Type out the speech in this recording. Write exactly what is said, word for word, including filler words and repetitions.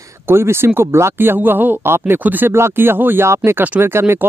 कोई भी सिम को ब्लॉक किया हुआ हो, आपने खुद से ब्लॉक किया हो या आपने कस्टमर केयर में कॉल।